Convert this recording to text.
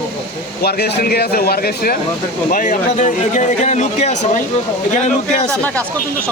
Work assistant কে আছে? Work assistant ভাই, আপনাদের এখানে লোক কে আছে ভাই? এখানে লোক কে আছে? কাজ করছেন তো।